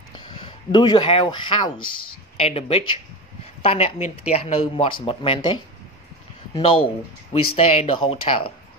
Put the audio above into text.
Do you have house at the beach? តើអ្នកមានផ្ទះនៅមាត់សមុទ្រមែនទេ? No, we stay at the hotel.